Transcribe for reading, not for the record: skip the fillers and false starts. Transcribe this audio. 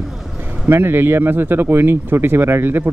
मैंने ले लिया, मैं सोचा चलो कोई नहीं, छोटी सी राइड लेते।